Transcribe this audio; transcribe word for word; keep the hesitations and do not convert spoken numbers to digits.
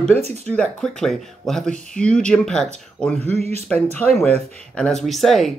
Ability to do that quickly will have a huge impact on who you spend time with. And as we say,